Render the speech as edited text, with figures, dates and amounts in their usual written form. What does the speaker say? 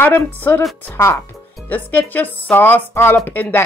Bottom to the top. Just get your sauce all up in that.